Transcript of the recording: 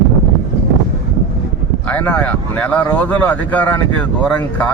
ఆయన నెల రోజులు అధికారానికి దూరం.